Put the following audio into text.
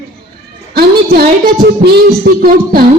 আমি যার কাছে পিএইচডি করতাম।